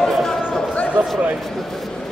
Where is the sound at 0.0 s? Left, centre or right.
Centre.